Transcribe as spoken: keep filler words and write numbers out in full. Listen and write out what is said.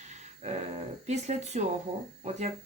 Е, Після цього, от як.